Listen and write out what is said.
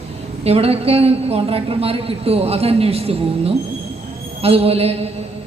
എവിടെയൊക്കെ കോൺട്രാക്ടർമാരെ കിട്ടുമോ അതന്വേഷിച്ച് പോകുന്നു. അതുപോലെ.